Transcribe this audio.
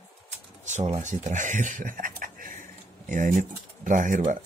Solasi terakhir. Ya ini terakhir Pak.